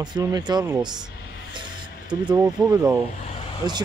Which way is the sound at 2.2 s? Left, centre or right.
Centre.